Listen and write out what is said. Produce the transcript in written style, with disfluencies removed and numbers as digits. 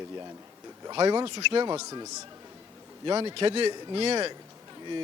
Yani. Hayvanı suçlayamazsınız. Yani kedi niye?